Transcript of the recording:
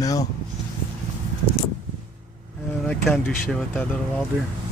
Now. And I can't do shit with that little welder.